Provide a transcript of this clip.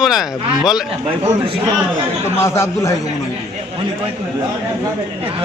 না বল। তো মাছ আব্দুল হাই মনে হয়।